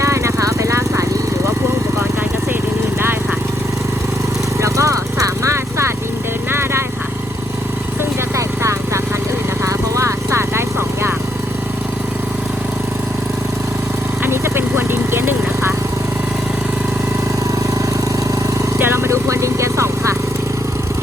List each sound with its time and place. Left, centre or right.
0.0 s vehicle: right
4.6 s lawn mower: right
6.5 s vehicle: right
8.4 s vehicle: right
14.3 s vehicle: right
18.8 s vehicle: right